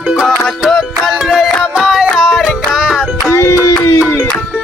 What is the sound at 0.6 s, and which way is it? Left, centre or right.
Music, centre.